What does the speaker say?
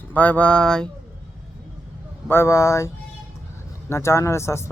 Bye bye, bye bye. నా channel subscribe.